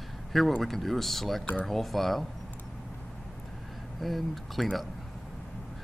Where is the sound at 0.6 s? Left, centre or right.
Centre.